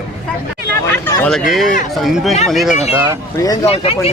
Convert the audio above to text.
వాళ్ళకి ఇన్ఫర్మేషన్ లేదంట. ఇప్పుడు ఏం కావాలి చెప్పండి.